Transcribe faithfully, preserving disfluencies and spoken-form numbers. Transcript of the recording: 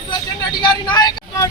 రెడ్డి గారి నాయకత్వం.